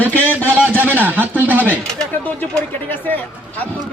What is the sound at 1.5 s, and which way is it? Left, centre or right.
Pigeon, right.